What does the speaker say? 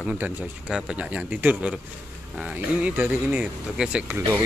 Bangun dan juga banyak yang tidur, lur. Nah, ini dari ini truknya sik gelo.